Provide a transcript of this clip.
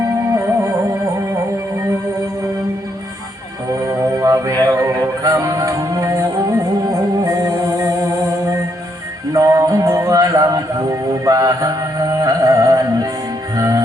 โอว่า Welcome to หนองบัวลำภูบ้านเฮา